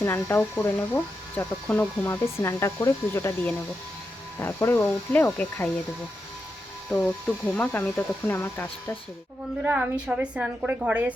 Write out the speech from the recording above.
স্নানটাও করে নেব, যতক্ষণ ও ঘুমাবে স্নানটা করে পুজোটা দিয়ে নেব, তারপরে ও উঠলে ওকে খাইয়ে দেবো। তো একটু ঘুমাক, আমি ততক্ষণে আমার কাজটা সেরে। বন্ধুরা, আমি সবে স্নান করে ঘরে।